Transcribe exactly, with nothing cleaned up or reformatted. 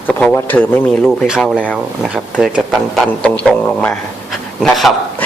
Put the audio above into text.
ก็เพราะว่าเธอไม่มีรูปให้เข้าแล้วนะครับ เธอจะตันตันตรงๆลงมานะครับ